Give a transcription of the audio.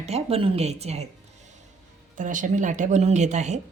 लाट्या बनवून घ्यायचे आहेत. तर अशा मी लाट्या बनवून घेत आहे.